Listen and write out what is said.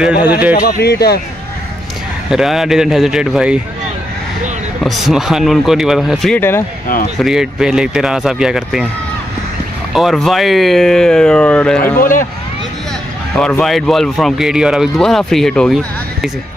Hesitate. Rana didn't hesitate भाई। उस्मान उनको नहीं पता, फ्री हिट है ना? हाँ। फ्री हिट पे देखते राणा साहब क्या करते हैं। और वाइड बॉल है और wide ball from KD, और अभी दोबारा फ्री हिट होगी।